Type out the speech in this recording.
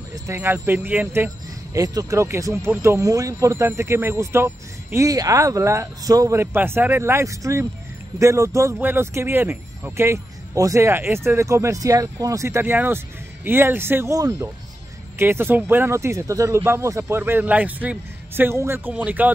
Estén al pendiente. Esto creo que es un punto muy importante que me gustó y habla sobre pasar el live stream de los dos vuelos que vienen, ¿ok? O sea, este de comercial con los italianos y el segundo, que estas son buenas noticias. Entonces los vamos a poder ver en live stream según el comunicado.